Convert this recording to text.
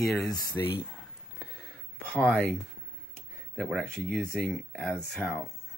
Here is the Pi that we're actually using as our